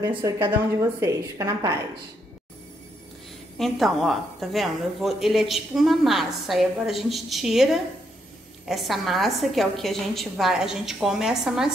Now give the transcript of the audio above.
Abençoe cada um de vocês. Fica na paz. Então, ó, tá vendo? Ele é tipo uma massa. Aí agora a gente tira essa massa, que é o que a gente come essa massa.